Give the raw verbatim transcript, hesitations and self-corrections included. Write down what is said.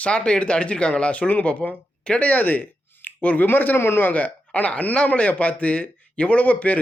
சாட்டை எடுத்து அடிச்சிருக்காங்களா? சொல்லுங்கள் பார்ப்போம். கிடையாது. ஒரு விமர்சனம் பண்ணுவாங்க. ஆனால் அண்ணாமலையை பார்த்து எவ்வளவோ பேர்.